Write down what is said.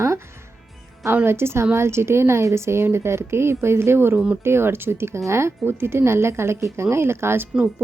அவனை வச்சு சமாளிச்சுட்டே நான் இதை செய்ய வேண்டியதாக இருக்குது. இப்போ இதிலே ஒரு முட்டையை உடச்சி ஊற்றிக்கோங்க. ஊற்றிட்டு நல்லா கலக்கிக்கோங்க. இல்லை 1/4 ஸ்பூன் உப்பு.